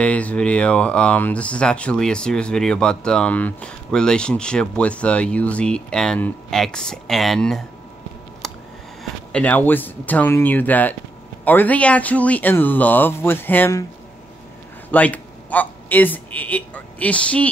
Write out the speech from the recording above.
Today's video, this is actually a serious video about the relationship with Yuzi and XN. And I was telling you that, are they actually in love with him? Like, is she